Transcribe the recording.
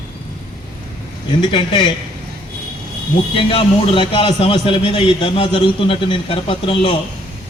ఎందుకంటే ముఖ్యంగా మూడు రకాల సమస్యల మీద ఈ ధర్నా జరుగుతున్నట్టు నేను కరపత్రంలో.